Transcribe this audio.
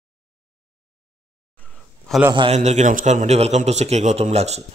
Hello hi అందరికీ నమస్కారం అండి. Welcome to CK Gowtham Vlogs.